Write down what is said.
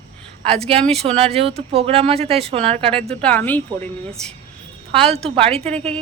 আজকে আমি সোনার যেহেতু প্রোগ্রাম আছে, তাই সোনার কানের দুটো আমিই পরে নিয়েছি। ফালতু বাড়িতে রেখে।